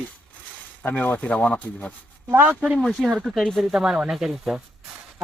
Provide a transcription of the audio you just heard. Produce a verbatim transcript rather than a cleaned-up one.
તમે ઓછી રવાના થઈ જશો. લાવ થોડી મુશી હરખું કરી પડી તમારે ઓને કરી.